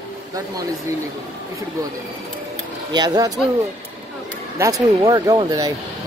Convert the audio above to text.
That mall is really good. You should go there. Yeah, that's where we were going today.